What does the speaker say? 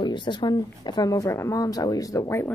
Use this one. If I'm over at my mom's, I will use the white one.